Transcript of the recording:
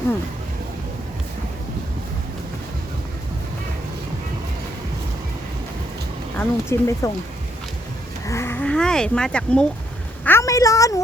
เอาลุงจิมไปส่ง ใช่มาจากมุก อ้าวไม่รอหนู